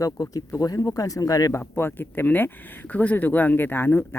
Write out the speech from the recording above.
즐겁고 기쁘고 행복한 순간을 맛보았기 때문에 그것을 누구한테.